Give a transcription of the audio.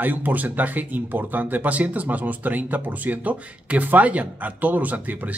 Hay un porcentaje importante de pacientes, más o menos 30%, que fallan a todos los antidepresivos.